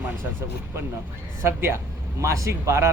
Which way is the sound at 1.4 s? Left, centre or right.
Right.